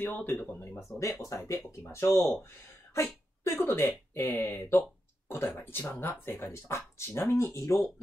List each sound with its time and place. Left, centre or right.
0.0 s speech: left
0.7 s speech: left